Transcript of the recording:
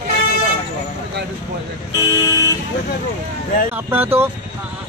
আপনারা তো।